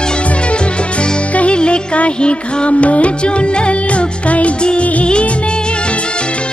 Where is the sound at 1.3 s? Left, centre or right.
Left.